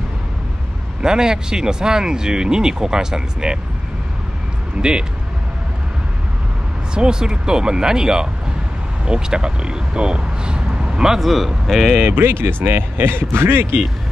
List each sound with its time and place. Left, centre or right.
1.0 s speech: centre
6.9 s speech: right
11.1 s speech: centre
12.0 s speech: right